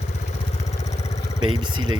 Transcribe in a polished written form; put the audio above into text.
Baby'siyle.